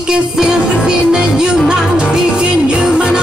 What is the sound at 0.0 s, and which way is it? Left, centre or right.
Music, centre.